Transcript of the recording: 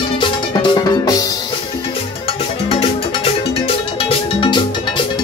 (no speech)